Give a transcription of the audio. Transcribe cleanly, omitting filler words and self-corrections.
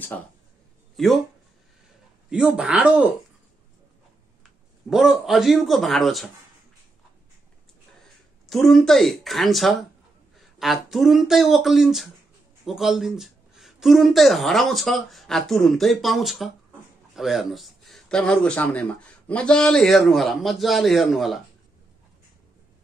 छ। यो भाँडो बडो अजीबको भाँडो छ। तुरुन्तै खान्छ आ तुरुन्तै ओकलिन्छ, ओकलिदिन्छ, तुरुन्तै हराउँछ आ तुरुन्तै पाउँछ। अब हेर्नुहोस्, तपाईँहरूको सामनेमा मजाले हेर्नु होला, मजाले हेर्नु होला।